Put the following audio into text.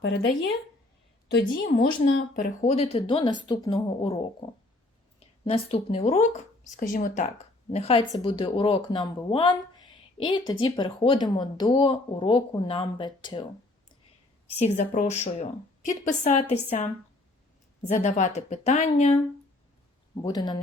Передає, тоді можна переходити до наступного уроку. Наступний урок, скажімо так, нехай це буде урок number one, і тоді переходимо до уроку number two. Всіх запрошую підписатися, задавати питання, буду на них.